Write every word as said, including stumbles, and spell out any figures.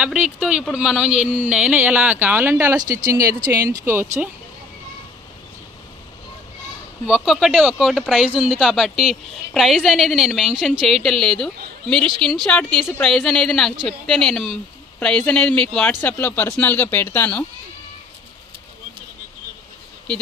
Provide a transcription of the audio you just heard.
ఫ్యాబ్రిక్తో ఇప్పుడు మనం ఎన్నైనా ఎలా కావాలంటే అలా స్టిచ్చింగ్ అయితే చేయించుకోవచ్చు. ఒక్కొక్కటి ఒక్కొక్కటి ప్రైస్ ఉంది కాబట్టి ప్రైస్ అనేది నేను మెన్షన్ చేయటం లేదు. మీరు స్క్రీన్ షాట్ తీసి ప్రైస్ అనేది నాకు చెప్తే నేను ప్రైస్ అనేది మీకు వాట్సాప్లో పర్సనల్గా పెడతాను.